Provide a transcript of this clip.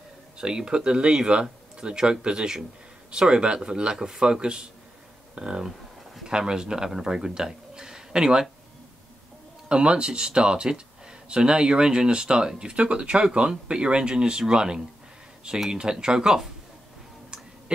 So you put the lever to the choke position. Sorry about the lack of focus. The camera's not having a very good day. Anyway, and once it's started, so now your engine has started. You've still got the choke on, but your engine is running. So you can take the choke off.